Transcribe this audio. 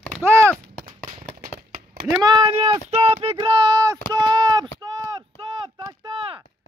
Стоп! Внимание! Стоп, игра! Стоп! Стоп! Стоп! Такта!